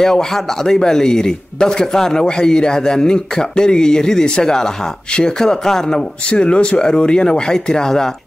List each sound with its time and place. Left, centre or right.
0.0 s speech: centre